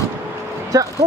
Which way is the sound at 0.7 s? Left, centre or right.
Right.